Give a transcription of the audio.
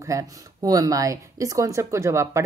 है, who am आई, इस concept को जब आप पढ़